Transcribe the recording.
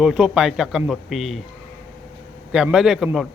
โดยทั่วไปจะกำหนดปี แต่ไม่ได้กำหนด